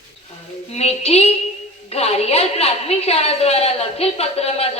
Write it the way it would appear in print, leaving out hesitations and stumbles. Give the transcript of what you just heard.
મીઠી ઘારિયાલ પ્રાથમિક શાળા દ્વારા લખેલ પત્રમાં.